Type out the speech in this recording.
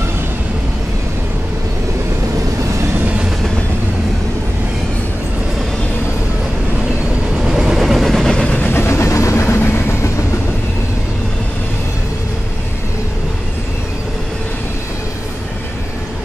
(no speech)